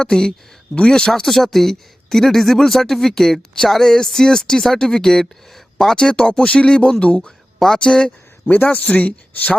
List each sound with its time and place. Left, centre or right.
0.0 s speech: centre
1.2 s speech: centre
6.1 s speech: left
7.3 s a sound: centre
7.8 s speech: left
8.4 s speech: left